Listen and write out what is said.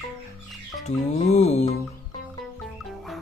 2.